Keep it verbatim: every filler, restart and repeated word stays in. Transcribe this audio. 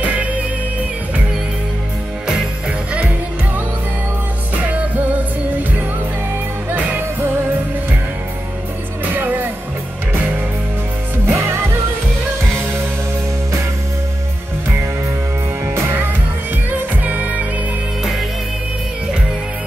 I didn't know there was trouble till you made a lover of me. I think he's gonna be all right. So why don't you? Why don't you take me?